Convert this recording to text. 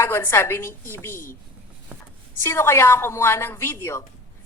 Sabi ni EB. Sino kaya ang kumuha ng video?